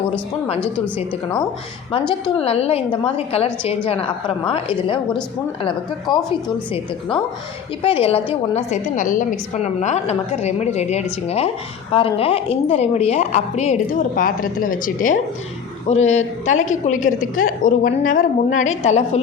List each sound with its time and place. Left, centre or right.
2.4 s a woman's voice: left
7.8 s a woman's voice: left